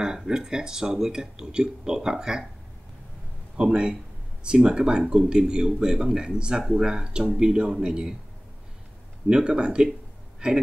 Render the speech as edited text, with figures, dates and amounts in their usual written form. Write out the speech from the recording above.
Rất khác so với các tổ chức tội phạm khác. Hôm nay, xin mời các bạn cùng tìm hiểu về băng đảng Yakuza trong video này nhé. Nếu các bạn thích, hãy đăng